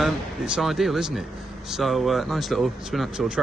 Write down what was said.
It's ideal, isn't it? So nice little twin axle